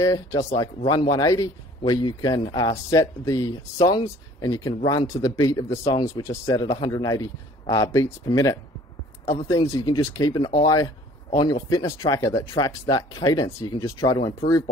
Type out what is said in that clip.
Just like Run180, where you can set the songs and you can run to the beat of the songs, which are set at 180 beats per minute. Other things, you can just keep an eye on your fitness tracker that tracks that cadence. You can just try to improve.